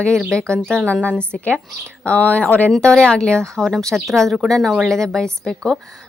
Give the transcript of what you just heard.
ಇರಬೇಕಂತ ನನ್ನ ಅನಿಸಿಕೆ. ಅವ್ರು ಎಂಥವರೇ ಆಗಲಿ, ಅವ್ರು ನಮ್ಮ ಶತ್ರು ಆದರೂ ಕೂಡ ನಾವು ಒಳ್ಳೆಯದೇ ಬಯಸಬೇಕು.